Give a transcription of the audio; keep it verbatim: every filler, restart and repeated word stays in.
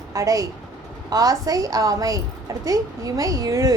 அடை, ஆசை ஆமை. அடுத்து இமை இழு.